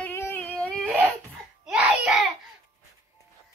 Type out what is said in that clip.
(no speech)